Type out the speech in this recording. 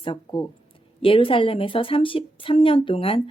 있었고 예루살렘에서 33년 동안